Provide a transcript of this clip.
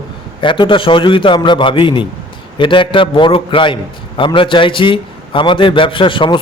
এতটা সহযোগিতা আমরা ভাবিনি। এটা একটা বড় ক্রাইম। আমরা চাইছি আমাদের ব্যবসার সমস্ত।